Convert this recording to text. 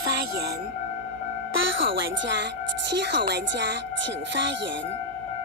发言。8号玩家、7号玩家请发言。